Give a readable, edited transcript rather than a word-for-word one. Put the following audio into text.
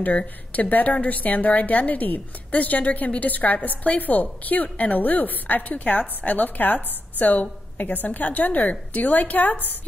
To better understand their identity. This gender can be described as playful, cute, and aloof. I have two cats. I love cats, so I guess I'm cat gender. Do you like cats?